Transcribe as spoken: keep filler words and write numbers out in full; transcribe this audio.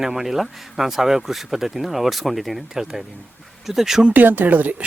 ಮಾಡಿಲ್ಲ. ನಾನು ಸಾವಯವ ಕೃಷಿ ಪದ್ಧತಿನ ಅಳವಡಿಸ್ಕೊಂಡಿದ್ದೀನಿ ಅಂತ ಹೇಳ್ತಾ ಇದ್ದೀನಿ. ಜೊತೆಗೆ ಶುಂಠಿ ಅಂತ ಹೇಳಿದ್ರಿ.